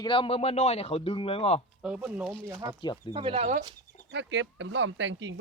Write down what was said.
แล้วเมื่อน้อยเนี่ยเขาดึงเลยมั้ง เออ เปิ้นโน้มอย่างครับ เอาเจือกดึง ถ้าเวลา ถ้าเก็บแอมล้อมแต่งกิ่ง